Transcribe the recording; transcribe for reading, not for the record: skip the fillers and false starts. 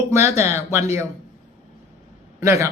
แม้แต่วันเดียว นะครับ